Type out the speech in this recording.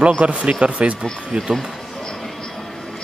Blogger, Flickr, Facebook, YouTube.